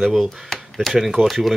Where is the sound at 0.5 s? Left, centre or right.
Centre.